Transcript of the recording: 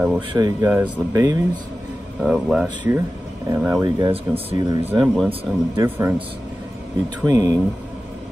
I will show you guys the babies of last year, and that way you guys can see the resemblance and the difference between.